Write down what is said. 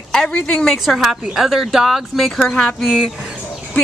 Everything makes her happy. Other dogs make her happy.